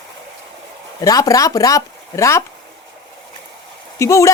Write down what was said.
राप राप राप राप ती बघ उड्या.